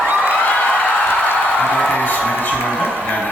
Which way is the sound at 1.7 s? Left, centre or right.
Left.